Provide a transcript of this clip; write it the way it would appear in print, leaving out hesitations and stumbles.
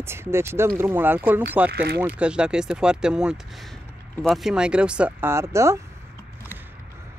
Deci dăm drumul la alcool, nu foarte mult, căci dacă este foarte mult va fi mai greu să ardă.